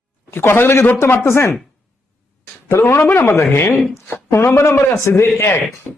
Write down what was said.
কি কথাগুলো কি ধরতে পারতেছেন? তাহলে 89 নাম্বার দেখেন, 89 নাম্বারে আছে যে 1।